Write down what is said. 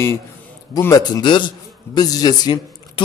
Bu metindir. Biz diyeceğiz ki.